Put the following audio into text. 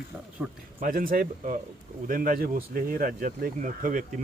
सुटते. महाजन साहेब, उदयनराजे भोसले हे राज्यातलं एक मोठं व्यक्तिमत्व.